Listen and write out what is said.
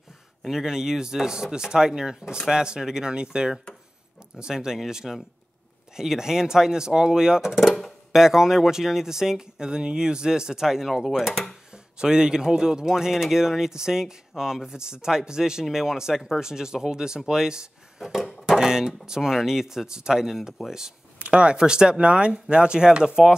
And you're going to use this tightener, this fastener to get underneath there. And the same thing, you can hand tighten this all the way up, back on there once you get underneath the sink, and then you use this to tighten it all the way. So either you can hold it with one hand and get it underneath the sink. If it's a tight position, you may want a second person just to hold this in place, and someone underneath to tighten it into place. All right, for step 9, now that you have the faucet